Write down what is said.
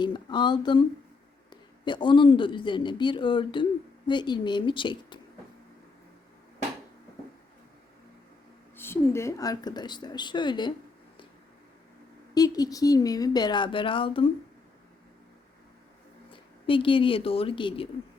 Aldım ve onun da üzerine bir ördüm ve ilmeğimi çektim. Şimdi arkadaşlar şöyle ilk iki ilmeğimi beraber aldım ve geriye doğru geliyorum.